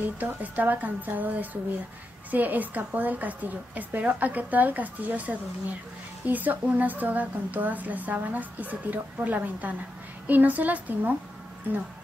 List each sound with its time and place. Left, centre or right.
0.0 s speech: right